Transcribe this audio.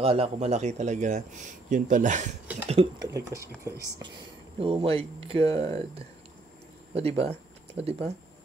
Akala ko malaki talaga. Yun pala. Ito lang talaga siya, guys. Oh my God. O, diba? O, diba?